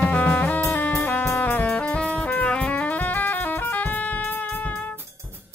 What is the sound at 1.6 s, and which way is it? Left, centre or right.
Music, centre.